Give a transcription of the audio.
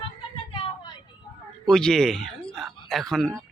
ওই যে এখন।